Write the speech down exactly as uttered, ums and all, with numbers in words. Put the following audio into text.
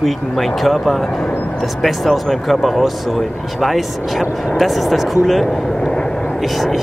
Tweaken, meinen Körper, das Beste aus meinem Körper rauszuholen. Ich weiß, ich habe, das ist das Coole, ich, ich